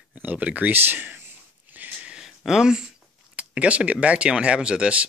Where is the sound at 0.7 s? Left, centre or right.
Right.